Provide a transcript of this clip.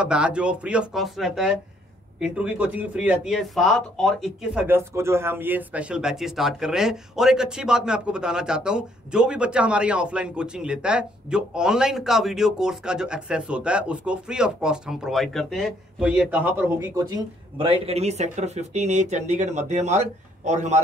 Batch जो free of cost रहता है, इंटरव्यू की कोचिंग भी फ्री रहती है। 7 और 21 अगस्त को जो है हम ये special batches start कर रहे हैं। और एक अच्छी बात मैं आपको बताना चाहता हूं, जो भी बच्चा हमारे यहाँ ऑफलाइन कोचिंग लेता है, जो ऑनलाइन का वीडियो कोर्स का जो एक्सेस होता है उसको free of cost हम प्रोवाइड करते हैं। तो ये कहां पर होगी coaching? Bright academy, sector 15A, Chandigarh मध्य मार्ग। और हमारा